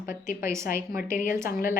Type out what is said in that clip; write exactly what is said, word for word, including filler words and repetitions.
संपत्ती, पैसा, एक मटेरियल चांगलं.